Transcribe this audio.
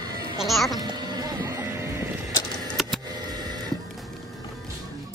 Primera hoja.